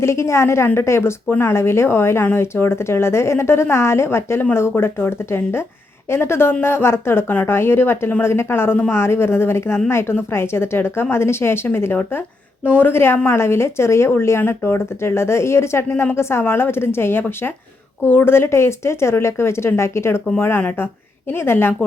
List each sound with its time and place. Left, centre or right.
0.0 s a woman's voice: left
21.3 s a woman's voice: left